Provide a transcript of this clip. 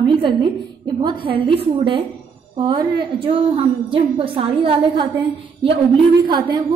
शामिल कर लें। ये बहुत हेल्दी फूड है और जो हम जब सारी दालें खाते हैं या उबली हुई खाते हैं वो।